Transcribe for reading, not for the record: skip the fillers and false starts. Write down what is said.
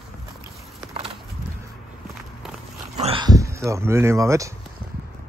So, Müll nehmen wir mit.